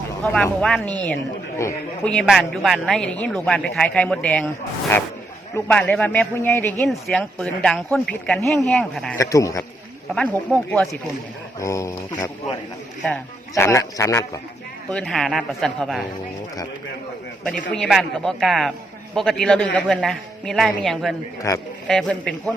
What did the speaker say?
เพราะว่าเมื่อวานนี้ ผู้ใหญ่บ้านอยู่บ้านในได้ยินลูกบ้านไปขายไข่มดแดง ครับ ลูกบ้านเลยว่าแม่ผู้ใหญ่ได้ยินเสียงปืนดังคนผิดกันแห้งๆขนาด จักทุ่มครับ ประมาณ6 โมงกว่า4 ทุ่มนี่ล่ะ อ๋อครับ จ้ะ สามนัดสามนัดก่อน ปืน5 นัดประสันเขาว่า โอ้ครับ บัดนี้ผู้ใหญ่บ้านก็บ่กล้าปกติเราลึงกับเพิ่นนะมีไล่มีหยังเพิ่น ครับ แต่เพิ่นเป็นคน